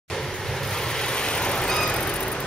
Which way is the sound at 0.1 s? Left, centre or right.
Centre.